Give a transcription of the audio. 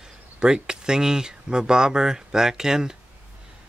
Brake thingy mabobber back in.